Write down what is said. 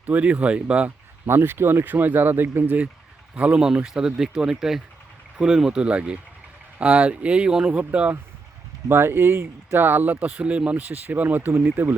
তৈরি হয় বা মানুষকে অনেক সময় যারা দেখবেন যে ভালো মানুষ, তাদের দেখতে অনেকটাই ফুলের মতো লাগে। আর এই অনুভবটা বা এইটা আল্লাহ তো আসলে মানুষের সেবার মাধ্যমে নিতে বলে।